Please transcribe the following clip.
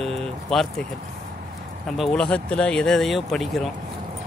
வார்த்தைகள். நம்ம உலகத்தில் எதை எதையோ படிக்கிறோம்.